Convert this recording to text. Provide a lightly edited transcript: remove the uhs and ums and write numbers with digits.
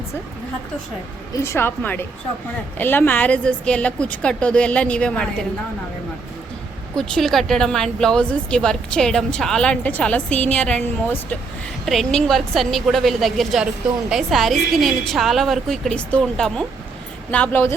ಈಗ 10 ವರ್ಷ ಆಯ್ತು. ಇಲ್ಲಿ ಶಾಪ್ ಮಾಡಿ? ಶಾಪ್ ಮಾಡಿ. ಎಲ್ಲ మ్యారేజెస్కి ಎಲ್ಲ కుచ్చు కట్టోದು ಎಲ್ಲ ನೀವೇ ಮಾಡ್ತೀರಾ? ಎಲ್ಲ ನಾವೇ ಮಾಡ್ತೀವಿ. కుచ్చులు కట్టడం అండ్ బ్లౌజెస్కి వర్క్ చేయడం చాలా అంటే చాలా senior and most trending works అన్నీ కూడా వీళ్ళ దగ్గర జరుగుతూ ఉంటాయి. శారీస్కి నేను చాలా వరకు ఇక్కడ ఇస్తూ ఉంటాము. నా బ్లౌజెస్.